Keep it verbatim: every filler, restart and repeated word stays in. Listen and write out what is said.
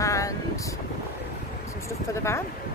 And some stuff for the van.